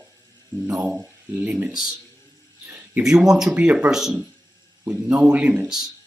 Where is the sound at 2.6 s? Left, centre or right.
Right.